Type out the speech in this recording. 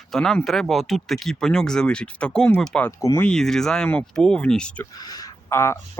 То нам треба отут такий пеньок залишити. В такому випадку ми її зрізаємо повністю. А